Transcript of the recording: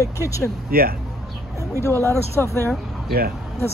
Kitchen. Yeah. And we do a lot of stuff there. Yeah.